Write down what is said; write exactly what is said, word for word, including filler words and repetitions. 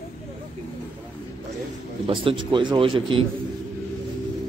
Tem bastante coisa hoje aqui.